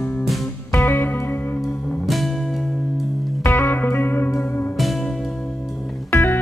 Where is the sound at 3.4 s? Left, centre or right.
Left.